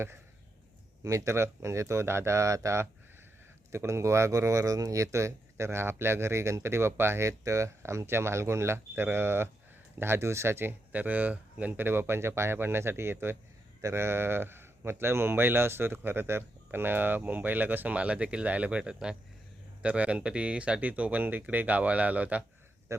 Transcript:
मित्र म्हणजे तो दादा आता तिकडून गुहागरवरून येतो आहे. तर आपल्या घरी गणपती बाप्पा आहेत आमच्या मालगुंडला, तर 10 दिवसाचे, तर गणपती बाप्पांच्या पाया पडण्यासाठी येतो आहे. तर म्हटलं मुंबईला असतो खरं तर, पण मुंबईला कसं मला देखील जायला भेटत नाही, तर गणपतीसाठी तो पण तिकडे गावाला आला होता. तर.